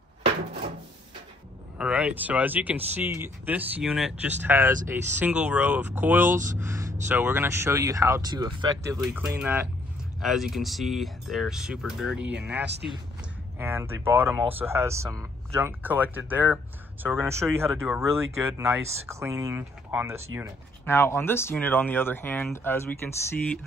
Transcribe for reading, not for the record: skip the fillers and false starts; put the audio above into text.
All right, so as you can see, this unit just has a single row of coils. So we're gonna show you how to effectively clean that. As you can see, they're super dirty and nasty. And the bottom also has some junk collected there. So we're gonna show you how to do a really good, nice cleaning on this unit. Now on this unit, on the other hand, as we can see,